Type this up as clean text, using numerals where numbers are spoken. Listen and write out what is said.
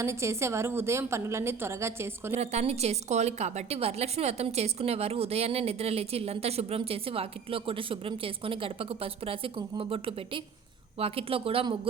చేసేవారు ఉదయం పనులన్నీ త్వరగా చేసుకొని వ్రతాన్ని చేసుకోవాలి. కాబట్టి వరలక్ష్మి వ్రతం చేసుకునేవారు ఉదయాన్నే నిద్రలేచి ఇల్లంతా శుభ్రం చేసి వాకిట్లో కూడా శుభ్రం చేసుకొని గడపకు పసుపు రాసి కుంకుమ బొట్లు పెట్టి వాకిట్లో కూడా ముగ్గు.